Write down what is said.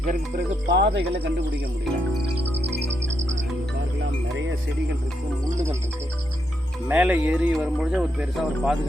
இதற்கு பிறகு பாதைகளை கண்டுபிடிக்க முடியல. இங்கே பார்க்கலாம், நிறைய செடிகள் இருக்குது, முள்ளுகள் இருக்குது. மேலே ஏறி வரும்பொழுதே ஒரு பெருசாக ஒரு பாதுகாப்பு.